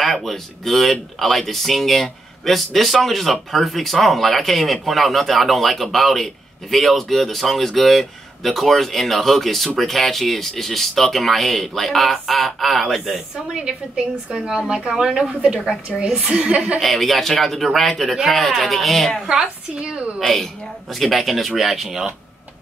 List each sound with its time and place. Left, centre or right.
0.0 s a man's voice: centre
13.6 s a woman's voice: centre
16.8 s a man's voice: centre
19.2 s a woman's voice: centre
20.2 s a man's voice: centre